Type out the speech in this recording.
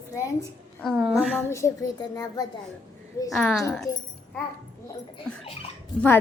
Friends, మా mummy చెప్పేది అబద్ధాలు. మా.